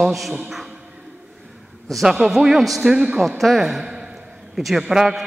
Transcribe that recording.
Sposób, zachowując tylko te, gdzie